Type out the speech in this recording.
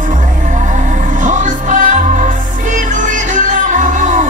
On espace inouï de l'amour.